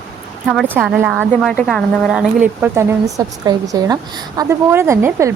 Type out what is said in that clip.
നമ്മുടെ ചാനൽ ആദ്യമായിട്ട് കാണുന്നവരാണെങ്കിൽ ഇപ്പോൾ തന്നെ ഒന്ന് സബ്സ്ക്രൈബ് ചെയ്യണം. അതുപോലെ തന്നെ ബെൽ